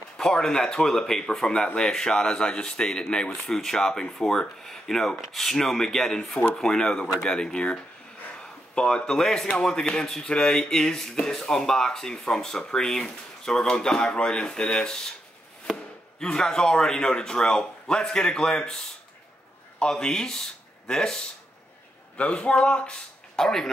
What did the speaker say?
Pardon that toilet paper from that last shot, as I just stated, Nay was food shopping for, you know, Snowmageddon 4.0 that we're getting here. But the last thing I want to get into today is this unboxing from Supreme. So we're going to dive right into this. You guys already know the drill. Let's get a glimpse of these, this, those Warlocks. I don't even know.